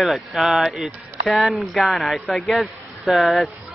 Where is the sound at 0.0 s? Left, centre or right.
Centre.